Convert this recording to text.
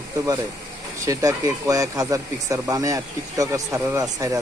পারে, সেটাকে কয়েক হাজার পিকচার বানায় টিকটকার স্যারেরা ছাইরা।